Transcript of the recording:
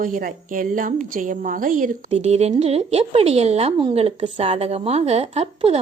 போகிறாய். எல்லாம் ஜெயமாக இருக்கும். திடீரென்று எப்படியெல்லாம் உங்களுக்கு சாதகமாக அற்புதம்.